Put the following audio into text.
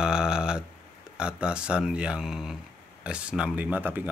Atasan yang S65, tapi nggak.